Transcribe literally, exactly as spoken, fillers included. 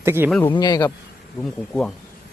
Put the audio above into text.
ตะกี้มันหลุมไงครับหลุมกว้าง